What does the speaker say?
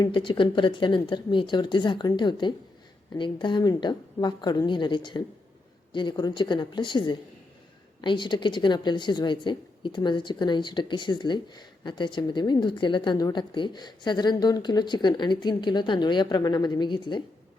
मिनटं चिकन परतल्यानंतर मी याच्यावरती झाकण ठेवते आणि एक 10 मिनटं वाफ काढून घेणार आहे छान, जेणेकरून चिकन आपलं शिजेल. 80% चिकन आपल्याला शिजवायचं आहे. इथं माझं चिकन 80% शिजलं आहे. आता याच्यामध्ये मी धुतलेला तांदूळ टाकते. साधारण 2 किलो चिकन आणि 3 किलो तांदूळ या प्रमाणामध्ये मी घेतले.